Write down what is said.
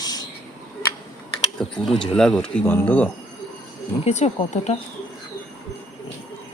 তো পুরো ঝোলা গোর, কি গন্ধ গো! দেখেছো কতটা?